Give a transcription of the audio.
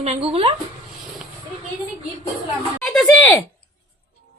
ম্যাঙ্গোগুলো। আইতাছি।